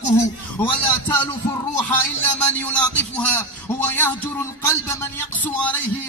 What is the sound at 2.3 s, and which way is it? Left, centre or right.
A man's voice, centre.